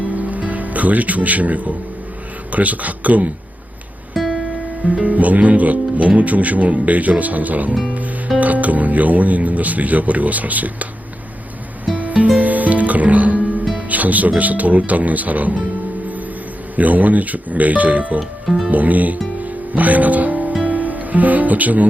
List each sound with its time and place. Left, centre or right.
0.2 s music: right
2.5 s speech: right
4.1 s music: centre
5.0 s speech: right
11.9 s music: right
13.8 s speech: right
16.7 s speech: right
19.4 s music: right
20.7 s speech: right